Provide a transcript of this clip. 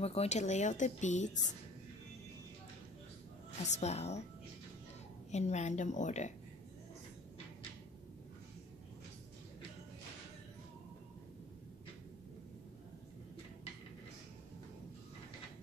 We're going to lay out the beads as well in random order.